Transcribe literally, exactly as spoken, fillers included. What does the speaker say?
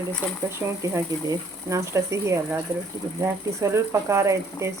ಸ್ವಲ್ಪ ಶುಂಠಿ ಹಾಕಿದೆ. ನಾಷ್ಟ ಸಿಹಿ ಅಲ್ಲ, ಅದರೊಟ್ಟಿಗೆ ಬ್ಲ್ಯಾಕ್ ಟೀ ಸ್ವಲ್ಪ ಖಾರ ಟೇಸ್ಟ್.